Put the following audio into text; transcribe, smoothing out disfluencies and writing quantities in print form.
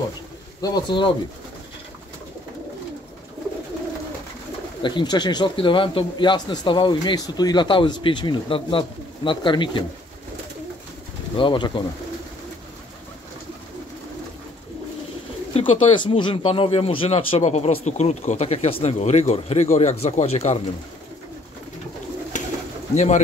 Zobacz, co on robi. Jak im wcześniej środki dawałem, to jasne stawały w miejscu tu i latały z 5 minut nad karmikiem. Zobacz, jak one. Tylko to jest murzyn, panowie, murzyna trzeba po prostu krótko, tak jak jasnego. Rygor, rygor jak w zakładzie karnym. Nie ma.